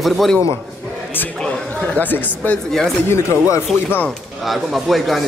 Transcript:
For the body warmer? Uniqlo. That's expensive. Yeah, that's a Uniqlo. What, £40? I got my boy going.